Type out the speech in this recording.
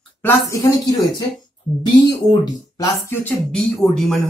Plus এখানে কি রয়েছে? বিওডি, প্লাস কি হচ্ছে? বিওডি মানে।